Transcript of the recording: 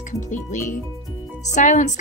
Completely. Silent.